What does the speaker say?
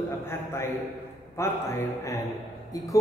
Apartheid and